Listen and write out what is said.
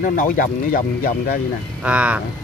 Nó nổi dòng, nó vòng vòng ra vậy nè. À.